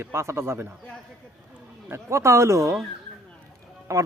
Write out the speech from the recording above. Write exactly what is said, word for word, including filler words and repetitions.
পাছাটা যাবে না। না, কথা হলো। আমার।